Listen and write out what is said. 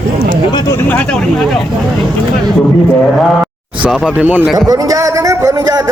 ถึงมาตู้ถึงมาหาเจ้าถึงมาหาเจ้า คุณพี่แบครับ สพพิมลนะ ครับขออนุญาตนะครับขออนุญาต